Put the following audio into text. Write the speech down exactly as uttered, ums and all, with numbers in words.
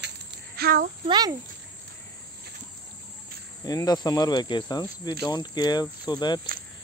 How? When? In the summer vacations, we don't care so that.